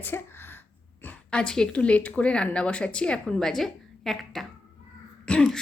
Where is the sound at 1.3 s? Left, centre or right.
Centre.